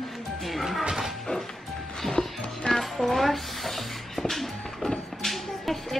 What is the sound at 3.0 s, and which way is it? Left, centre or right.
Speech, centre.